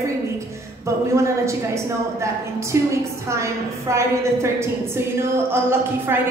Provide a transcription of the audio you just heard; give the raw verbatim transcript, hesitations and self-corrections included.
Every week, but we want to let you guys know that in two weeks' time, Friday the thirteenth, so you know Unlucky Friday.